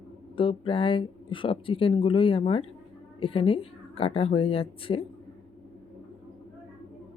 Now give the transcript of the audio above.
তো প্রায় সব চিকেনগুলোই আমার এখানে কাটা হয়ে যাচ্ছে।